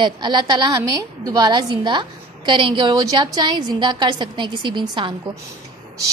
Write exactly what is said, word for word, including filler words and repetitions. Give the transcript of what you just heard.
अल्लाह ताला हमें दोबारा ज़िंदा करेंगे और वो जब चाहें ज़िंदा कर सकते हैं किसी भी इंसान को।